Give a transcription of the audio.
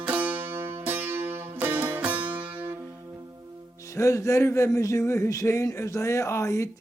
Sözleri ve müziği Hüseyin Özay'a ait.